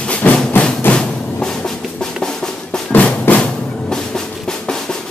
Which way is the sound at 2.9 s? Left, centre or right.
Left.